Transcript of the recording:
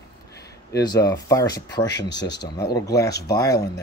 Is a fire suppression system. That little glass vial in